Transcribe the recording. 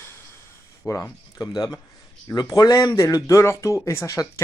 Voilà, comme d'hab. Le problème de Dell'Orto et Sacha de